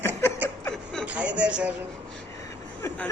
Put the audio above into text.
খাইয়ে দেয় শেষ।